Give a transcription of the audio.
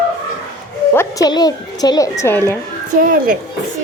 Вот теле, теле, теле. Теле.